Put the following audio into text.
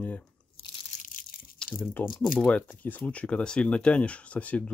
Винтом. Ну, бывают такие случаи, когда сильно тянешь со всей